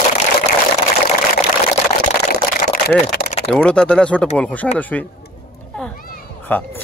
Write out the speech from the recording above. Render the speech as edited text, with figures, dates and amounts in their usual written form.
اے د وړو تا ته لاس وټپول، خوشحاله شوې؟ ښه.